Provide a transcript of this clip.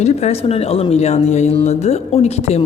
Personel alım ilanı yayınladı. 12 Temmuz.